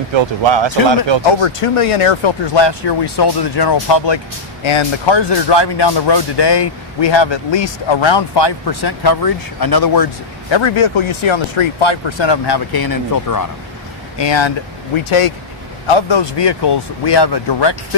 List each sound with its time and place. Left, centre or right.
0.1 s speech: right
1.4 s speech: left
10.5 s speech: left
14.1 s speech: left
15.0 s speech: left
15.9 s speech: left